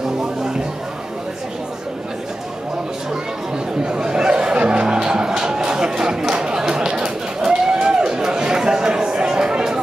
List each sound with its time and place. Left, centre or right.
3.8 s music: right